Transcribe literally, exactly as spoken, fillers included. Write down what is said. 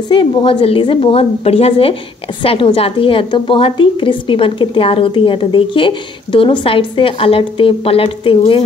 से बहुत जल्दी से बहुत बढ़िया से सेट हो जाती है, तो बहुत ही क्रिस्पी बन के तैयार होती है। तो देखिए दोनों साइड से अलटते पलटते हुए।